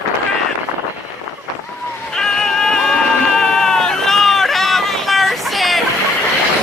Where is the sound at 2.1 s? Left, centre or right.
Centre.